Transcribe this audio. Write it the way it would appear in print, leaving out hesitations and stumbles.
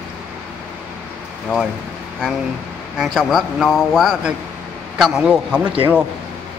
Rồi ăn xong lát no quá câm họng luôn, không nói chuyện luôn.